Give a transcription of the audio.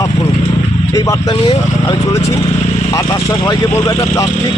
করুক, এই বার্তা নিয়ে আমি চলেছি। আর তার সঙ্গে সবাইকে বলবো, একটা প্লাস্টিক।